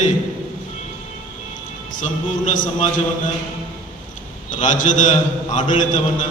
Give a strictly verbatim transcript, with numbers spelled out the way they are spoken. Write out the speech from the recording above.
ಸಂಪೂರ್ಣ ಸಮಾಜವನ್ನು, ರಾಜ್ಯದ ಆಡಳಿತವನ್ನು.